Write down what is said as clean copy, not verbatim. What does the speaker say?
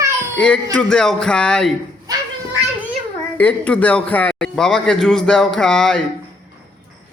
একটু দেও খাই, একটু দেও খাই। বাবাকে জুস দাও খাই।